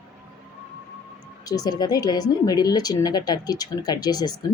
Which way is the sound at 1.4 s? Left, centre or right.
Centre.